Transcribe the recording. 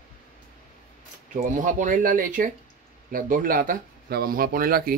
So, vamos a poner la leche, las dos latas, la vamos a poner aquí.